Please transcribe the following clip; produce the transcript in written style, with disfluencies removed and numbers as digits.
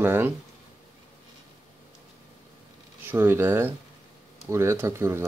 Hemen şöyle buraya takıyoruz.